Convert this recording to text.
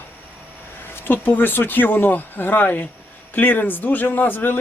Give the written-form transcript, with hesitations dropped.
Тут по висоті воно грає. Кліренс дуже в нас великий.